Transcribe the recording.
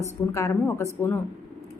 Spoon కారము, ఒక spoon.